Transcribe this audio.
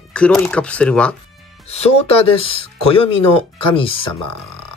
黒いカプセルは、ソータです。暦の神様。